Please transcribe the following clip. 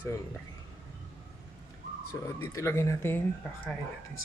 So, malaki. So, dito lagay natin. Pakain natin.